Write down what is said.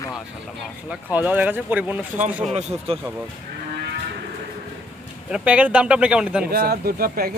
মাশাআল্লাহ মাশাআল্লাহ, খাওয়া দাওয়া দেখা যাচ্ছে পরিপূর্ণ সুস্থ। সম্পূর্ণ সুস্থ সবল। এটা প্যাকেজের দামটা আপনি কেমন নির্ধারণ করছেন? এটা দুটা প্যাকেজ।